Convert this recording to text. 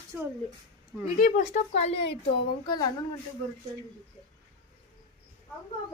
ಅಲ್ಲಿ ಇಡೀ bus stop ಖಾಲಿ ಆಯ್ತು. ಅಂಕಲ್ 11 ಗಂಟೆಗೆ ಬರುತ್ತೆ ಅಂದಿದ್ದಕ್ಕೆ.